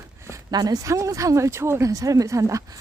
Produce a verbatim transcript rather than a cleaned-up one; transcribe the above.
나는 상상을 초월한 삶을 산다.